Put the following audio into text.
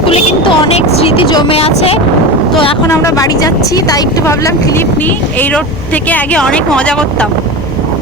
স্কুলে কিন্তু অনেক স্মৃতি জমে আছে। তো এখন আমরা বাড়ি যাচ্ছি, তাই একটু ভাবলাম ক্লিপ নিই। এই রোড থেকে আগে অনেক মজা করতাম।